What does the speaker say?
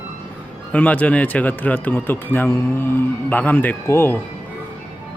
얼마 전에 제가 들어갔던 것도 분양 마감됐고.